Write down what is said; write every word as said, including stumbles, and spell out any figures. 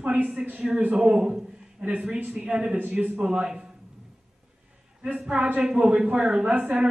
twenty-six years old and has reached the end of its useful life. This project will require less energy.